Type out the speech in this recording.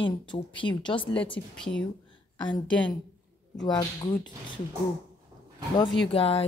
To peel, just let it peel and then you are good to go. Love you guys.